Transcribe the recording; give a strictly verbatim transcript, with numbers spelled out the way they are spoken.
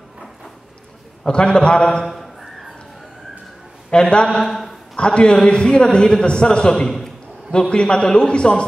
Akhanda Bharat. En dan had u een rivier dat heette de Saraswati. Door klimatologische omstandigheden.